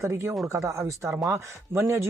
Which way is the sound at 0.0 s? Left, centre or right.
Right.